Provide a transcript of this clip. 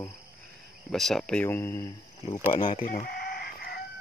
Basa pa yung lupa natin, no?